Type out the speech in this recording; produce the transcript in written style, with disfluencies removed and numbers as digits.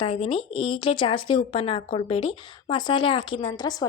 ಇದ್ದೀನಿ. ಈಗಲೇ ಜಾಸ್ತಿ ಉಪ್ಪನ್ನು ಹಾಕ್ಕೊಳ್ಬೇಡಿ. ಮಸಾಲೆ ಹಾಕಿದ ನಂತರ ಸ್ವಲ್ಪ.